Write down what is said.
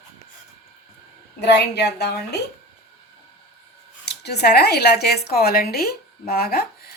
Grind చేద్దామండి. చూసారా, ఇలా చేసుకోవాలండి బాగా.